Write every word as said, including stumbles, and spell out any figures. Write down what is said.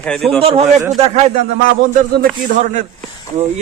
সুন্দরভাবে একটু দেখাই দেন যে মা বোনদের জন্য কি ধরনের।